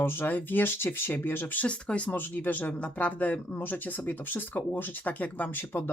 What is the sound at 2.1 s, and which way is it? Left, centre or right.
Speech, left.